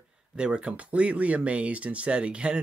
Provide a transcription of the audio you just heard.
They were completely amazed and said again.